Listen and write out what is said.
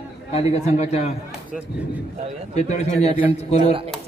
कालिका संघाच्या क्षेत्ररक्षण या ठिकाणी खोलवर.